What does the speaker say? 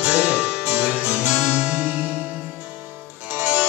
Bed with me.